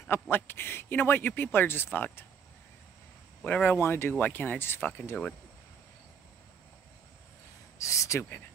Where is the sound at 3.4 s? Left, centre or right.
Left.